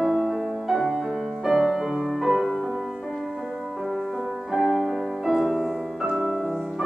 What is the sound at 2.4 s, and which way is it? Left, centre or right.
Music, centre.